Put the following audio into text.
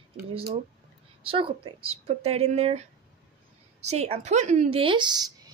These little circle things. Put that in there. See, I'm putting this.